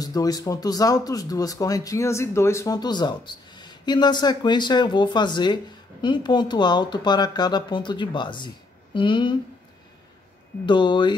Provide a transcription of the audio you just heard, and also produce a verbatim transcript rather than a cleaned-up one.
Dois pontos altos, duas correntinhas e dois pontos altos. E na sequência eu vou fazer um ponto alto para cada ponto de base. Um, dois.